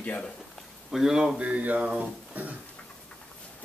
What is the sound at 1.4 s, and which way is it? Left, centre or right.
Speech, right.